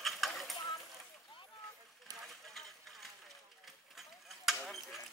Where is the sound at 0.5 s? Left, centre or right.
Left.